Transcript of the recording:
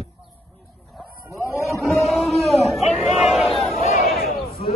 Слава Україні!